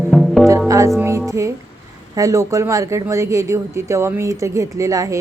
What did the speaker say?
तर आज मी इथे ह्या लोकल मार्केटमध्ये गेली होती, तेव्हा मी इथे घेतलेलं आहे.